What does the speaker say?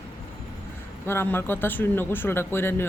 তোমার আম্মার কথা শূন্য গোসলটা কইরা নিও।